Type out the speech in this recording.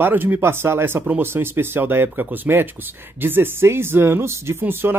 De me passar lá essa promoção especial da Época Cosméticos, 16 anos de funcionamento.